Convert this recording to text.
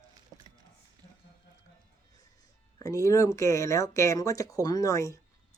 อันนี้เริ่มแก่แล้วแก่มันก็จะขมหน่อย